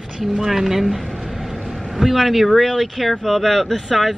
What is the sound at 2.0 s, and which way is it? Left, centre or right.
Speech, right.